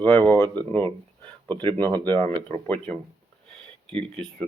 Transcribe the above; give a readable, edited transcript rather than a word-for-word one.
Зайвого, ну, потрібного діаметру, потім кількістю.